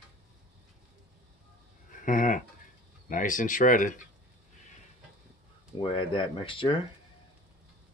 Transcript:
Nice and shredded. We'll add that mixture.